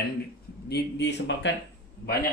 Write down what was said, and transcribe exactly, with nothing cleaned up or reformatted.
Di, disebabkan banyak.